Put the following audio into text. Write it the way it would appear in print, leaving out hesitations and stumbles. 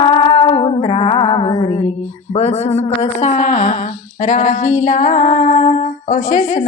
उंदरावरी बसून कसा राहिला. असेच.